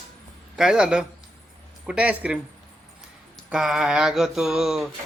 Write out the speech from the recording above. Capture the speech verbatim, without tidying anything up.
काय झालं? कुठे आईस्क्रीम? काय अगं तो?